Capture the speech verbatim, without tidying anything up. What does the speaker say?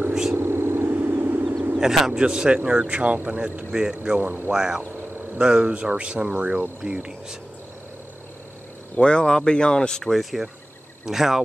And I'm just sitting there chomping at the bit going, wow, those are some real beauties. Well, I'll be honest with you. Now,